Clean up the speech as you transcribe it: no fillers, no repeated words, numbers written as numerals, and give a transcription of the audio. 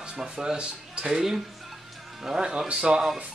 That's my first team. Right, let me sort out the